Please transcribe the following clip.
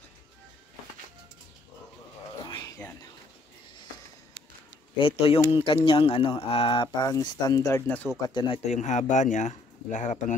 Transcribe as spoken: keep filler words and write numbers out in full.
Yan. Ito yung kanyang ano, uh, parang standard na sukat niya na ito yung haba niya mula harapan.